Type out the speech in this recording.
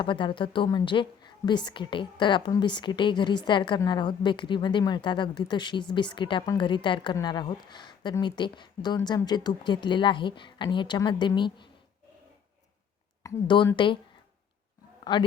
पदार्थ तो म्हणजे बिस्किटे. तर आपण बिस्किटे घरीच तयार करणार आहोत, बेकरीमध्ये मिळतात अगदी तशीच बिस्किटे आपण घरी तयार करणार आहोत. तर मी ते 2 चमचे तूप घेतलेलं आहे आणि ह्याच्यामध्ये मी 2 ते 2.5.